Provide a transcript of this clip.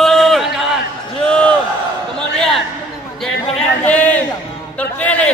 Kawan-kawan. Kemudian DPRD terpilih.